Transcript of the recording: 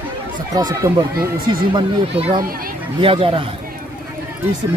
17 सितंबर को उसी ज़िमन में ये प्रोग्राम लिया जा रहा है। इस।